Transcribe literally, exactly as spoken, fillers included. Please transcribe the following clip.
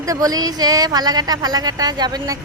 বলি সে ফালাকাটা ফালাকাটা যাবেন নাকি?